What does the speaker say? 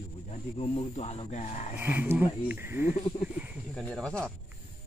Jadi ngomong tu halo guys. Mulai. Ikan di pasar.